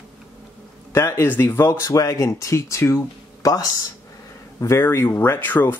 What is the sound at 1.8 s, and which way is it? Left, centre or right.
Speech, left.